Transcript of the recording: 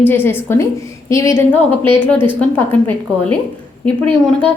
చేసేసుకొని ఈ విధంగా ఒక ప్లేట్లో తీసుకొని పక్కన పెట్టుకోవాలి. ఇప్పుడు ఈ మునగాకు